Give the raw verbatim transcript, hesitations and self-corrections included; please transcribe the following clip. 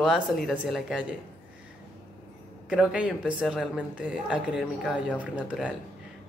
A salir hacia la calle. Creo que ahí empecé realmente a querer mi cabello afro natural.